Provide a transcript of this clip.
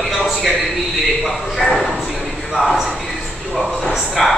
Prima musica è del 1400, una musica medievale, sentirete subito qualcosa di strano.